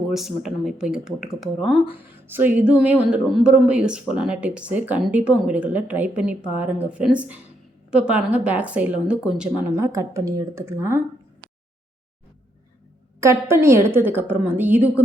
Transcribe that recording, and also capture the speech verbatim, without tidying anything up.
Holes மட்டும் நம்ம இப்போ இங்கே போட்டுக்க போகிறோம். ஸோ இதுவுமே வந்து ரொம்ப ரொம்ப யூஸ்ஃபுல்லான டிப்ஸு. கண்டிப்பாக உங்கள் வீடுகளில் ட்ரை பண்ணி பாருங்கள் ஃப்ரெண்ட்ஸ். இப்போ பாருங்கள், பேக் சைடில் வந்து கொஞ்சமாக நம்ம கட் பண்ணி எடுத்துக்கலாம். கட் பண்ணி எடுத்ததுக்கப்புறம் வந்து இதுக்கு.